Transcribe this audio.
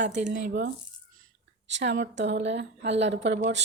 পাতিল নিব। সামর্থ্য হলে আল্লাহর উপর ভরসা।